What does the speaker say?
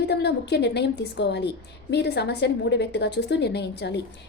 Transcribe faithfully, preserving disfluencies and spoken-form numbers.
జీవితంలో ముఖ్య నిర్ణయం తీసుకోవాలి. మీరు సమస్యను మూడో వ్యక్తిగా చూస్తూ నిర్ణయించాలి.